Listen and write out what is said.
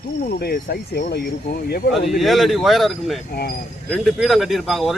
தூணுடைய size எவ்வளவு இருக்கும்? எவ்வளவு? 7 அடி உயரம் இருக்கும்னே. 2 பீடம் கட்டியிருப்பாங்க. ஒரு